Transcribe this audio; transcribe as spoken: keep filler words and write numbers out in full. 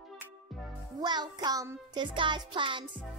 Welcome to Sky's Plans.